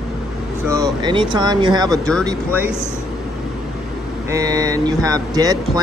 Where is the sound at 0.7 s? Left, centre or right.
Centre.